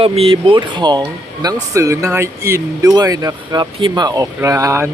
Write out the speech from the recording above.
ก็มีบูธของหนังสือนายอินด้วยนะครับที่มาออกร้าน